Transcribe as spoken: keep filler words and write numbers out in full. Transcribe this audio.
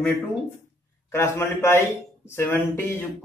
में two cross multiply seventy.